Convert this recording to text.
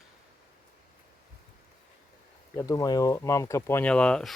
Я думаю, мамка поняла,